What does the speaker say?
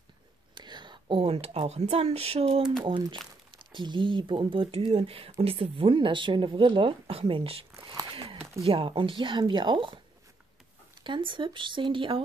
Und auch ein Sonnenschirm und die Liebe und Bordüren und diese wunderschöne Brille. Ach Mensch. Ja, und hier haben wir auch, ganz hübsch sehen die aus.